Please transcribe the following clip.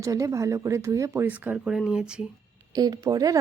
জলে ভালো করে ধুয়ে পরিষ্কার করে নিয়েছি। এরপরে।